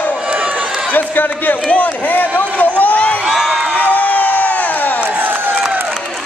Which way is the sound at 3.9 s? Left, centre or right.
Left.